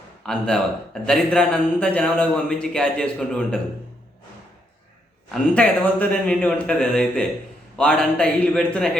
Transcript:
అంత దరిద్రాన్ని అంతా జనంలోకి పంపించి క్యాచ్ చేసుకుంటూ ఉంటారు. అంతా ఎదవలతోనే నిండి ఉంటుంది అదైతే. వాడంతా వీళ్ళు పెడుతున్న.